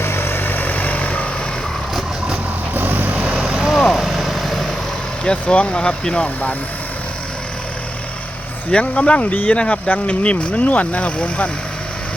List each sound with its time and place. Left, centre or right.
0.0 s vehicle: left
2.7 s vehicle: right
3.2 s vehicle: right
3.8 s vehicle: centre
4.0 s vehicle: centre
5.2 s speech: left
8.7 s speech: left
9.3 s speech: left
9.6 s speech: left